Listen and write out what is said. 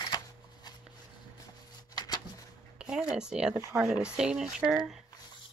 Okay, that's the other part of the signature.